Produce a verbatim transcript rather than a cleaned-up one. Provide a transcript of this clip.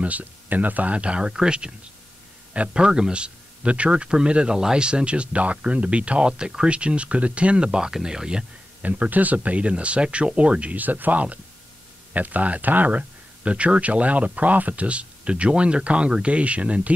And the Thyatira Christians. At Pergamus, the church permitted a licentious doctrine to be taught that Christians could attend the Bacchanalia and participate in the sexual orgies that followed. At Thyatira, the church allowed a prophetess to join their congregation and teach.